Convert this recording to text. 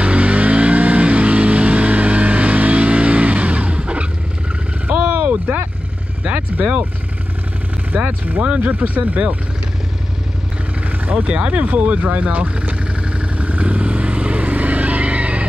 Oh, that's belt. That's 100% belt. Okay, I'm in forward right now.